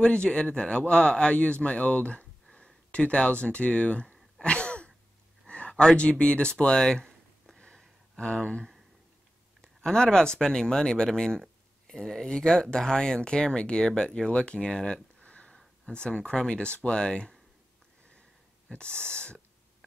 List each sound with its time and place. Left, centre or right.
0.0 s speech: centre
2.5 s a sound: left
5.9 s speech: left
8.2 s speech: centre
15.2 s a sound: left
15.9 s speech: centre
18.7 s speech: left